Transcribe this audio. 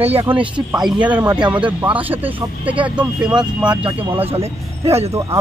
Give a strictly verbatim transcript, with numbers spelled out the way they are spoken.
এখন এসেছি পাইনিয়ারের মাঠে, আমাদের বারাসাতে সব থেকে একদম ফেমাস মাঠ যাকে বলা চলে, ঠিক আছে। তো।